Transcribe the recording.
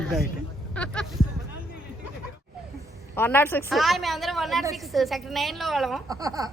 106. మేమందరం 106 సెక్టర్ 9 లో వాళ్ళము.